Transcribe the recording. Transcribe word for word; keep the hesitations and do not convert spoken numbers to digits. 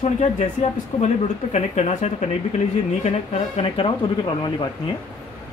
होने के बाद जैसे ही आप इसको भले ब्लूटूथ पे कनेक्ट करना चाहे तो कनेक्ट भी कर लीजिए, नहीं कनेक्ट कनेक्ट कराओ तो भी कोई प्रॉब्लम वाली बात नहीं है।